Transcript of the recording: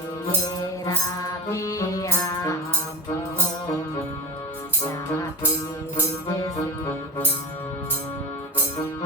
રાખી આમ કહો ને ક્યાંથી રીઝે શ્રી રામ.